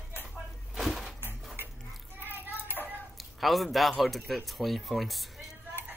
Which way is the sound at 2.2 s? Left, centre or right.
Right.